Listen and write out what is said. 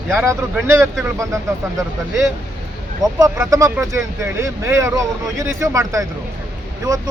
ಯಾರಾದರೂ ಗಣ್ಯ ವ್ಯಕ್ತಿಗಳು ಬಂದಂಥ ಸಂದರ್ಭದಲ್ಲಿ ಒಬ್ಬ ಪ್ರಥಮ ಪ್ರಜೆ ಅಂತೇಳಿ ಮೇಯರು ಅವ್ರನ್ನ ಹೋಗಿ ರಿಸೀವ್ ಮಾಡ್ತಾ ಇದ್ರು. ಇವತ್ತು.